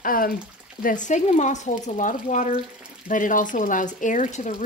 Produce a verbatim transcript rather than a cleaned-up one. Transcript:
Um, the sphagnum moss holds a lot of water, but it also allows air to the